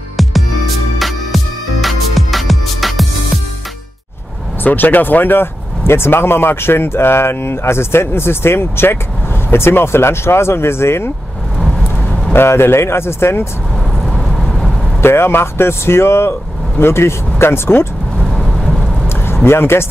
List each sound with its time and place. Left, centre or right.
0.9 s music: centre
4.6 s speech: left
12.3 s speech: left
14.1 s vehicle: centre
15.0 s speech: left
18.3 s thunder: centre
19.0 s vehicle: left